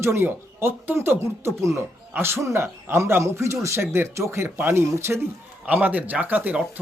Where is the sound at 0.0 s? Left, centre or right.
Right.